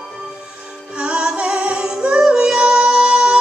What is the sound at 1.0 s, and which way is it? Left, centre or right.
Music, right.